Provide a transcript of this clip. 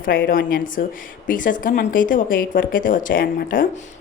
Fried onions pieces కానీ మనకైతే ఒక 8 వరకు అయితే వచ్చాయన్నమాట.